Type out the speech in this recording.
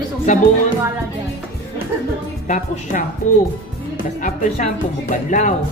Sabon. Tapos shampoo. Tapos after shampoo, magbanlaw.